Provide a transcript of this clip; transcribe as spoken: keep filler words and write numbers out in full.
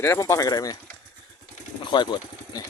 เดี๋ยวผมปรับให้ก็ได้ไหม มันคอยปวดนี่